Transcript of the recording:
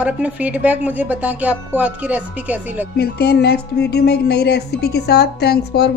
और अपने फीडबैक मुझे बताएं कि आपको आज की रेसिपी कैसी लगी। मिलते हैं नेक्स्ट वीडियो में एक नई रेसिपी के साथ। Thanks for.